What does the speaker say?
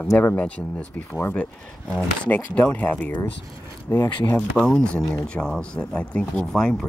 I've never mentioned this before, but snakes don't have ears. They actually have bones in their jaws that I think will vibrate.